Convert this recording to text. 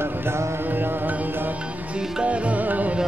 Ram Ram Ram Sita Ram.